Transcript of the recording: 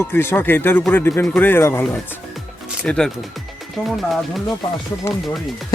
কৃষক এটার উপরে ডিপেন্ড করে এরা ভালো আছে, এটার উপরে। তোমার না ধরলেও 500 ফোন ধরি।